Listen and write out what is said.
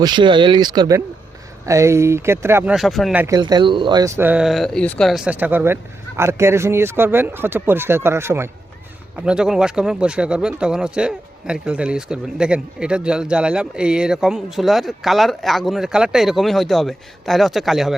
অবশ্যই oil use করবেন। এই ক্ষেত্রে আপনারা সবসময় নারকেল তেল ইউজ করার চেষ্টা করবেন। আর কেরোসিন ইউজ করবেন হচ্ছে পরিষ্কার করার সময়। আপনারা যখন ওয়াশ করবেন, পরিষ্কার করবেন, তখন হচ্ছে নারকেল তেল ইউজ করবেন। দেখেন এটা জ্বালাইলাম, এই এরকম চুলার কালার, আগুনের কালারটা এরকমই হইতে হবে, তাহলে হচ্ছে কালি হবে।